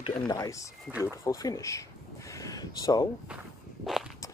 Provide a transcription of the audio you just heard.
And nice, beautiful finish. So.